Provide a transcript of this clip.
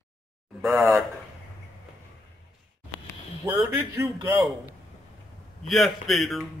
Back. Where did you go? Yes, Vader.